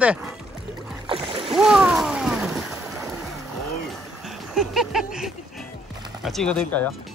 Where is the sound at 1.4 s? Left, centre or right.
Centre.